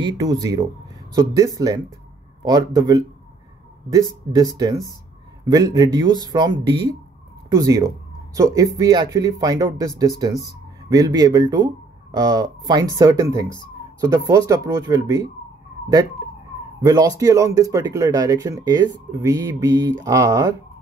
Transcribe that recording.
To 0. So this length or this distance will reduce from D to 0. So if we actually find out this distance, we'll be able to find certain things. So the first approach will be that velocity along this particular direction is VBR.